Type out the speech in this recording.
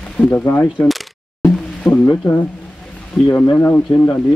Und da sah ich dann und Mütter, die ihre Männer und Kinder an die